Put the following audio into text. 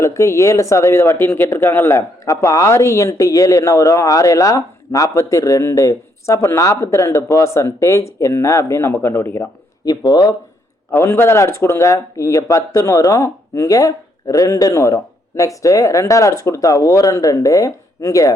7% வட்டின்னு கேட்டிருக்காங்கல்ல. அப்போ 6 இன்ட்டு 7 என்ன வரும்? 6 ஏழா 42. ஸோ அப்போ 42% என்ன அப்படின்னு நம்ம கண்டுபிடிக்கிறோம். இப்போது 9ஆல் அடிச்சு கொடுங்க. இங்கே 10ன்னு வரும், இங்கே 2ன்னு வரும். நெக்ஸ்ட்டு 2ஆல் அடிச்சு கொடுத்தா ஓ ரெண்டு ரெண்டு, இங்கே.